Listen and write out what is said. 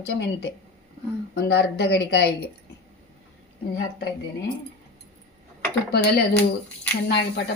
ಮೆಂತೆ ಒಂದು ಅರ್ಧ ಗಡಿ ಕಾಯಿಗೆ ಹಾಕ್ತಾ ಇದ್ದೇನೆ. ತುಪ್ಪದಲ್ಲಿ ಅದು ಚೆನ್ನಾಗಿ ಪಟ.